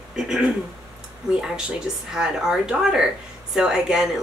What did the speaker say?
We actually just had our daughter. So again,